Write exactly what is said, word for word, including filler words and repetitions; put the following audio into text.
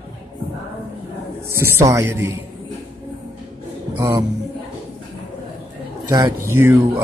society, um, that you.